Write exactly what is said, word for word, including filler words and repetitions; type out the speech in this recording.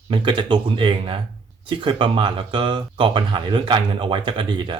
มันเกิดจากตัวคุณเองนะ ที่เคยประมาทแล้วก็ก่อปัญหาในเรื่องการเงินเอาไว้จากอดีตอะ